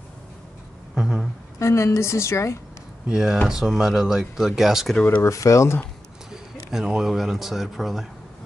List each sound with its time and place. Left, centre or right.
0.9 s a sound: centre
1.6 s a woman's voice: left
3.1 s speech: centre
5.2 s a woman's voice: left
6.3 s speech: centre